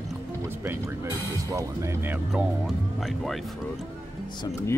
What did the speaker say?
was being removed as well, and they're now gone, made way for some new